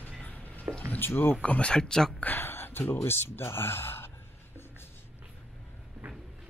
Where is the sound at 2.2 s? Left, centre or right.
Left.